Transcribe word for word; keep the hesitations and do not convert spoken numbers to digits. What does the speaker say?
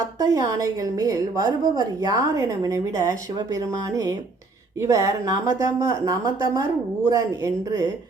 மத்த யானைகள் மேல் வருபவர் யார் என வினவிட சிவபெருமானே இவர் நமதம நமதமர் ஊரன் என்று.